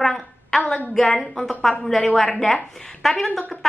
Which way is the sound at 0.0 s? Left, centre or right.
Centre.